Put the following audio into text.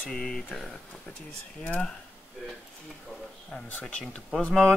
See the properties here. I'm switching to pose mode.